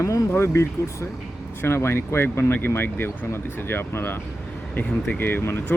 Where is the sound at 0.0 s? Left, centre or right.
Left.